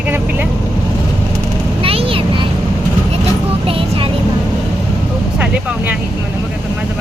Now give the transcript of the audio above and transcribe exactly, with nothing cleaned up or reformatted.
का ना पिल्या? नाही येणार, तिथे खूप आहे सारे पाहुणे. खूप सारे पाहुणे आहेत म्हणा. बघा आता माझा.